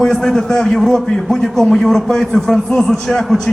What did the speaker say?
Пояснити те в Європі будь-якому європейцю, французу, чеху чи